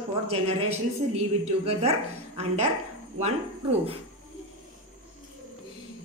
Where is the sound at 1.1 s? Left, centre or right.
Right.